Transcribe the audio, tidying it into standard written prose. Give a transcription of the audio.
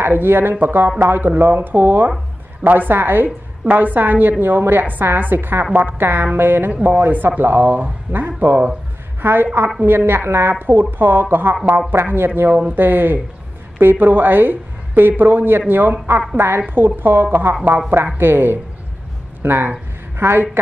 រិយានឹងប្រកបដោយគន្លងធម៌ ដោយសារអី? ដោយសារញាតិញោមរក្សាសិក្ខាបទកាមេនឹងបរិសុទ្ធល្អណា បើហើយអត់មានអ្នកណាភូតភរកុហកបោកប្រាស់ញាតិញោមទេ។ ពីព្រោះអី? ពីព្រោះញាតិញោមអត់ដែលភូតភរកុហកបោកប្រាស់គេណា ហើយ។